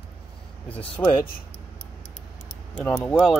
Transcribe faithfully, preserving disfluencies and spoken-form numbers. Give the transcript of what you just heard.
Is a switch, and on the Weller.